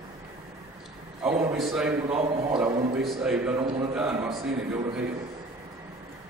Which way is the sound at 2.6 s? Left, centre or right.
Centre.